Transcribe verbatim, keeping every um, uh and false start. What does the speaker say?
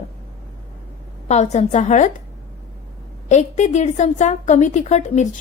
पाव चमचा हळद, एक ते दीड चमचा कमी तिखट मिरची.